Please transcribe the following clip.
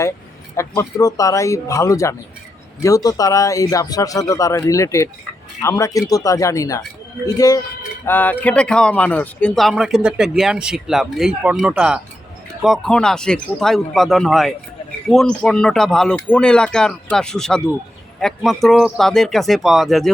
একমাত্র তারাই ভালো জানে, যেহেতু তারা এই ব্যবসার সাথে তারা রিলেটেড, আমরা কিন্তু তা জানি না। এই যে খেটে খাওয়া মানুষ, কিন্তু আমরা কিন্তু একটা জ্ঞান শিখলাম, এই পণ্যটা কখন আসে, কোথায় উৎপাদন হয়, কোন পণ্যটা ভালো, কোন এলাকারটা সুস্বাদু, একমাত্র তাদের কাছে পাওয়া যায়।